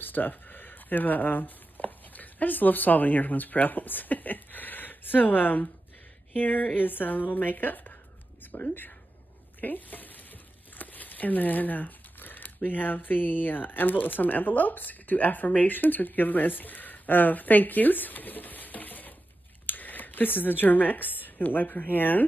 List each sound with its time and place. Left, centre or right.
0.0 s a woman's voice: left
9.6 s stir: left
10.8 s speech: left